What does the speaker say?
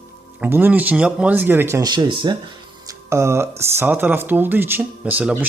Bunun için yapmanız gereken şey ise sağ tarafta olduğu için mesela bu.